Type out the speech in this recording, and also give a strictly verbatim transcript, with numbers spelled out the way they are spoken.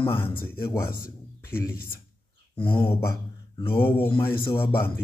Amanzi ekwazi ukuphilisa, ngoba lowo uma esewabambile.